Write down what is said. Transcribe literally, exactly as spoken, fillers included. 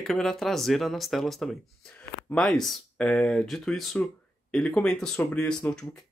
Câmera traseira nas telas também. Mas, é, dito isso, ele comenta sobre esse notebook.